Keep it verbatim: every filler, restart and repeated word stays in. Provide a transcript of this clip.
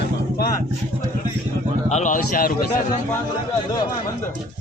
પાંચ. હાલો, આવશે સારું. અઢારસો પાંચ રૂપિયા, દસ, પંદર.